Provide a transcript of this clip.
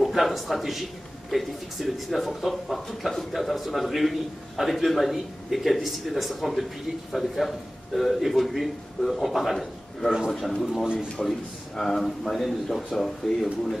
Au cadre stratégique qui a été fixé le 19 octobre par toute la communauté internationale réunie avec le Mali et qui a décidé d'un certain nombre de piliers qu'il fallait faire évoluer en parallèle. Very much and good morning, colleagues. My name is Dr. Feyi Ogunleke.